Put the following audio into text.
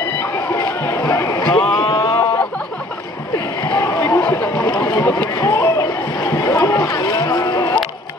Oh.